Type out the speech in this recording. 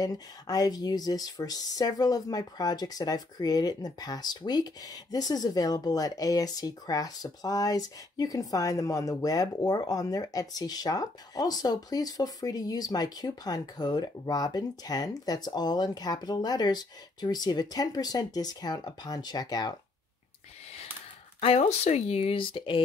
I have used this for several of my projects that I've created in the past week. This is available at ASC Craft Supplies. You can find them on the web or on their Etsy shop. Also, please feel free to use my coupon code ROBYN10, that's all in capital letters, to receive a 10% discount upon checkout. I also used a